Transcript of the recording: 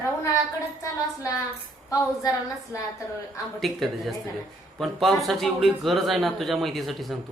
उन्हाळा कडक चालू असला, पाऊस जरा नसला तर आंबट टिकतात जास्त दिवस. पण पावसाची एवढी गरज आहे ना, तुझ्या माहितीसाठी सांगतो.